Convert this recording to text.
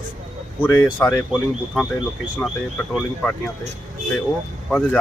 پورے سارے پولنگ بوتھاں تے، لوکیشناں تے، پٹرولنگ پارٹیاں تے، تے اوہ 5000۔